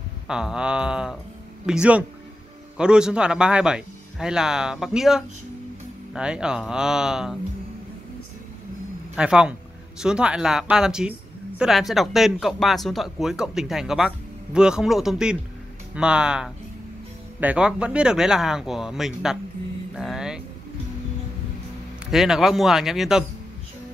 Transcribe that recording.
Ở Bình Dương có đuôi số điện thoại là 327, hay là bác Nghĩa đấy ở Hải Phòng số điện thoại là 389. Tức là em sẽ đọc tên cộng 3 số điện thoại cuối cộng tỉnh thành các bác, vừa không lộ thông tin mà để các bác vẫn biết được đấy là hàng của mình đặt. Đấy. Thế nên là các bác mua hàng em yên tâm.